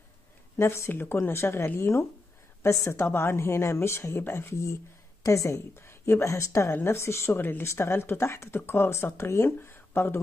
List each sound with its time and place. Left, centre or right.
0.6 s a woman's voice: left
3.2 s a woman's voice: left
6.7 s a woman's voice: left
7.3 s speech: left
7.6 s a woman's voice: left